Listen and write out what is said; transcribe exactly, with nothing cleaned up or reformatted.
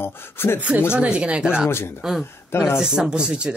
船、船取らないといけないから。もしもしうん。だから、まだ絶賛募集中。